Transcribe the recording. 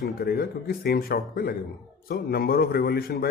करेगा क्योंकि same shaft पे लगे हुए। So number of revolution by